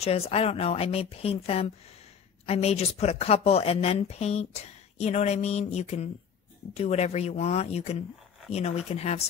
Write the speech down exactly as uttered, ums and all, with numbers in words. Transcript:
I don't know. I may paint them. I may just put a couple and then paint. You know what I mean? You can do whatever you want. You can, you know, we can have some.